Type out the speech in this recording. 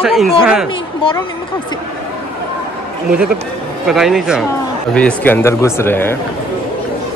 इंसान। मुझे तो पता ही नहीं था। अभी इसके अंदर घुस रहे हैं।